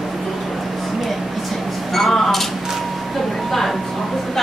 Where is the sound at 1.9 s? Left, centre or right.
Centre.